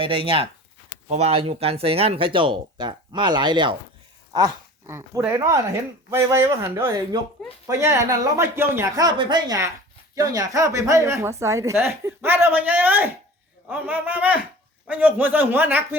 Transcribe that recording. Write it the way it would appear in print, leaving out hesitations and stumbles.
ได้ยาก เพราะว่าอายุการใช้งานเขาเจ้าก็มาหลายแล้ว อ่ะ ผู้ใดน้อน่ะเห็นไวๆว่าหันเดี๋ยวให้ยกพ่อใหญ่อันนั้นเรามาเกี่ยวหญ้าคาไปไผหญ้าเกี่ยวหญ้าคาไปไผไหม หัวซอยเด้ ใส่มาเด้อพ่อใหญ่เอ้ย เอามามามา มายกหัวซอยหัวหนักพี่